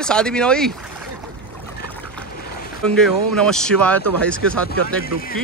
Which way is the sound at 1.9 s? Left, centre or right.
Centre.